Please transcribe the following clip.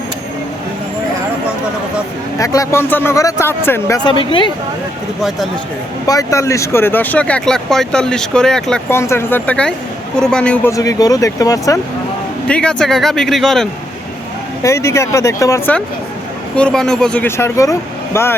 1,55,000 করে চাচ্ছেন, বেচা বিক্রি? 45 করে। 45 করে। দর্শক, 1,45,000 করে, 1,50,000 টাকায় কুরবানি উপযোগী গরু দেখতে পাচ্ছেন। ঠিক আছে কাকা, বিক্রি করেন। এই দিকে একটা দেখতে পাচ্ছেন কুরবানি উপযোগী ষাড় গরু। ভাই।